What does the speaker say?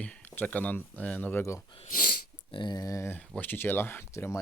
Czeka na nowego właściciela, który ma.